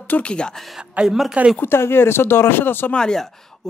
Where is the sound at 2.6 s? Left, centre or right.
Left.